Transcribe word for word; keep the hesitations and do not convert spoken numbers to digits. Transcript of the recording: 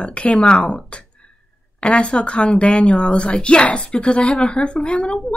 Came out and I saw Kang Daniel, I was like, yes, because I haven't heard from him in a